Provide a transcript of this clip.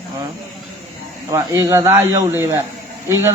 ဟမ်ဟိုဧကသားရုပ်လေးပဲဧက။